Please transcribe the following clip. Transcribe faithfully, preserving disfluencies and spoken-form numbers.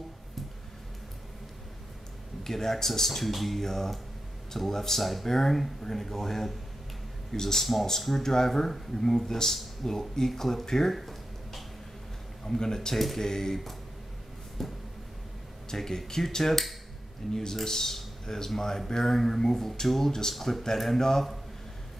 Get access to the, uh, to the left side bearing. We're gonna go ahead, use a small screwdriver, remove this little E-clip here. I'm gonna take a take a Q-tip and use this as my bearing removal tool. Just clip that end off.